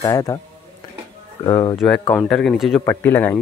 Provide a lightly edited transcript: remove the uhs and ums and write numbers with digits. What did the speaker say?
बताया था जो है काउंटर के नीचे जो पट्टी लगाएंगे।